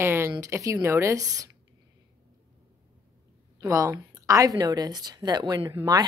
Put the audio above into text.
And if you notice, well, I've noticed that when my